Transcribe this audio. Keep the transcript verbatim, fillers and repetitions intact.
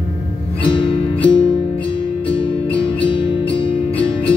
(no speech)